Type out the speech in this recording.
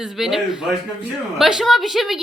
Benim. Hayır, başka bir şey mi var? Başıma bir şey mi?